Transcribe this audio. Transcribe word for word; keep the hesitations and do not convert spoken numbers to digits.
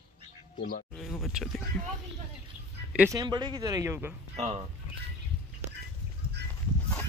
ये बच्चा देखो, ये सेम बड़े की तरह ही होगा। हाँ।